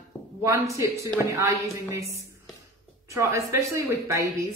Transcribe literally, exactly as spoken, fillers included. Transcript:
One tip too, when you are using this, try, especially with babies,